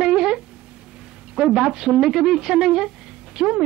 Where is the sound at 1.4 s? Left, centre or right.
Right.